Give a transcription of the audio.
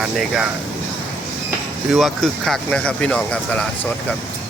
นี่ก็ถือว่าคึกคักนะครับ พี่น้องครับ ตลาดสดครับ